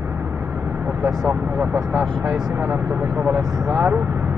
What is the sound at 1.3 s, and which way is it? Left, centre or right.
Speech, right.